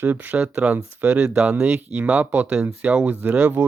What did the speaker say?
Szybsze transfery danych i ma potencjał.